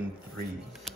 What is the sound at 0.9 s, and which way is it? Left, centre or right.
Music, centre.